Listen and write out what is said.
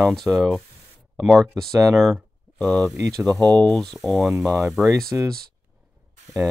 So I marked the center of each of the holes on my braces.